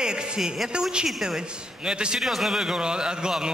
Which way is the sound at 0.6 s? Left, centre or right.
Centre.